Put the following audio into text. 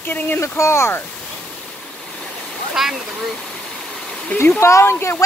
Getting in the car. Time to the roof. If you fall and get wet.